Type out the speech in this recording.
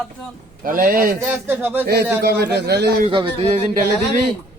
তাহলে আস্তে আস্তে সবাই এই তুই কবে ঢেলে দিবি? কবে তুই যেদিন ঢেলে দিবি?